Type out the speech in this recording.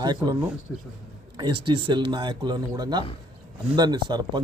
నాయకులను, ST cell నాయకులను కూడా అందరినీ సర్పంచ్.